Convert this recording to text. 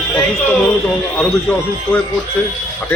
অসুস্থ মানুষ আরও বেশি অসুস্থ হয়ে পড়ছে।